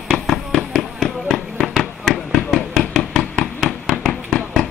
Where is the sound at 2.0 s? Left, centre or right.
Centre.